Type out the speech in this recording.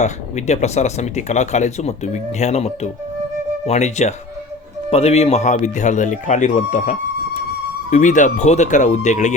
ವಿದ್ಯಾಪ್ರಸಾರ ಸಮಿತಿ ಕಲಾ ಕಾಲೇಜು ಮತ್ತು ವಿಜ್ಞಾನ ಮತ್ತು ವಾಣಿಜ್ಯ ಪದವಿ ಮಹಾವಿದ್ಯಾಲಯದಲ್ಲಿ ಖಾಲಿರುವಂತಹ ವಿವಿಧ ಬೋಧಕರ ಹುದ್ದೆಗಳಿಗೆ.